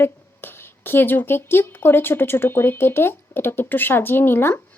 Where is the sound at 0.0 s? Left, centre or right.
Left.